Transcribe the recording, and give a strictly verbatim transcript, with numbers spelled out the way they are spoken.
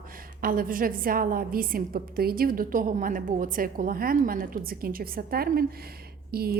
Але вже взяла вісім пептидів. До того в мене був оцей колаген, в мене тут закінчився термін. І